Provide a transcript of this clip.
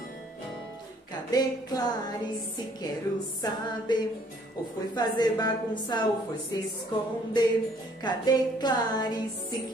Cadê Clarice? Quero saber. Ou foi fazer bagunça ou foi se esconder. Cadê Clarice?